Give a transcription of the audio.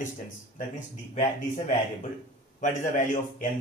Distance, that means d is a variable. What is the value of n?